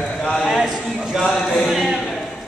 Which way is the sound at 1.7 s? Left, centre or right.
Centre.